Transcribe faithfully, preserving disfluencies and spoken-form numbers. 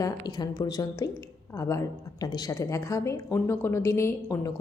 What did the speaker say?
এখান পর্যন্তই। আবার আপনাদের সাথে দেখা হবে অন্য কোনো দিনে, অন্য।